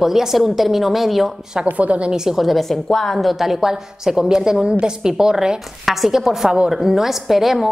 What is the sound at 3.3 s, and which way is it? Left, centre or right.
A woman's voice, centre.